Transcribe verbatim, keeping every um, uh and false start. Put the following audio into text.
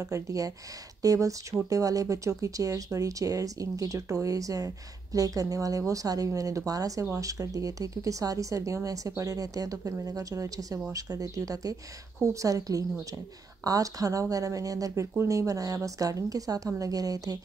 कर दिया है। टेबल्स छोटे वाले, बच्चों की चेयर्स, बड़ी चेयर्स, इनके जो टॉयज़ हैं प्ले करने वाले, वो सारे भी मैंने दोबारा से वॉश कर दिए थे, क्योंकि सारी सर्दियों में ऐसे पड़े रहते हैं, तो फिर मैंने कहा चलो अच्छे से वॉश कर देती हूँ ताकि खूब सारे क्लीन हो जाएँ। आज खाना वगैरह मैंने अंदर बिल्कुल नहीं बनाया, बस गार्डन के साथ हम लगे रहे थे।